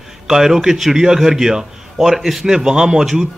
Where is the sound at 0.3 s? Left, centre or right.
Centre.